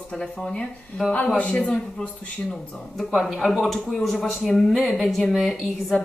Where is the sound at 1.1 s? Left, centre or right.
Left.